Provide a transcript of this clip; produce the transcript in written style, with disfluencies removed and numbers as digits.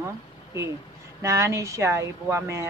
Okay. Naani siya ibuwa.